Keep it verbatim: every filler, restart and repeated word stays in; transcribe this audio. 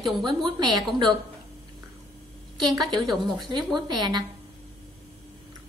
Dùng với muối mè cũng được. Trang có sử dụng một xíu muối mè nè.